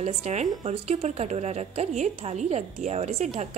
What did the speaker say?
Stand और उसके ऊपर कटोरा रखकर ये थाली रख दिया है और इसे ढक।